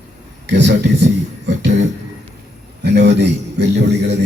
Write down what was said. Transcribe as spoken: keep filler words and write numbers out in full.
K S R T C ഒറ്റ അനവധി വെല്ലുവിളികളെ.